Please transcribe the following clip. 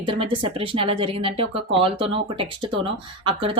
ఇద్దరి మధ్య సెపరేషన్ ఎలా జరిగిందంటే ఒక కాల్తోనో ఒక టెక్స్ట్తోనో అక్కడితో.